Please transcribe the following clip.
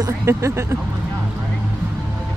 Oh my God, right?